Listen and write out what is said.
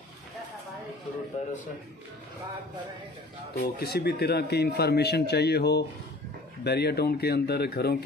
तो किसी भी तरह की इंफॉर्मेशन चाहिए हो बहरिया टाउन के अंदर घरों की।